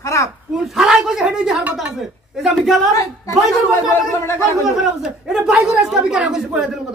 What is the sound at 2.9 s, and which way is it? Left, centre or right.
Speech, left.